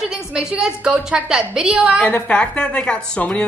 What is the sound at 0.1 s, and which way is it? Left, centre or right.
A woman's voice, centre.